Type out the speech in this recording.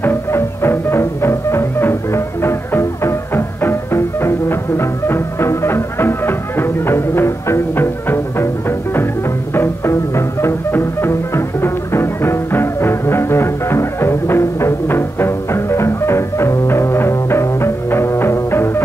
(no speech)